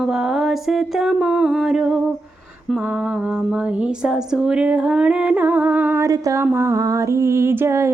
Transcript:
વાસ તમારો, મા મહિષાસુર હણનાર તમારી જય.